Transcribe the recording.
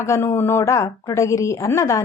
ಮಗನು ನೋಡ ಪುಡಗಿರಿ ಅನ್ನದಾನಿ.